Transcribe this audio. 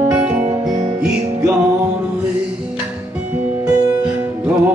You've gone away, gone.